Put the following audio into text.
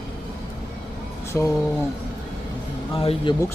સો આ આવી ગયો બુક.